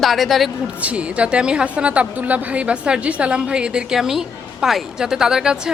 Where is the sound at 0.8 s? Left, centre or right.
Centre.